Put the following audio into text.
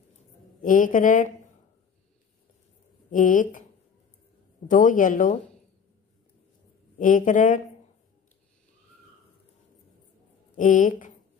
एक रेड, एक, दो येलो, एक रेड, एक।